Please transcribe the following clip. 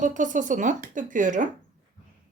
Çikolata sosunu döküyorum.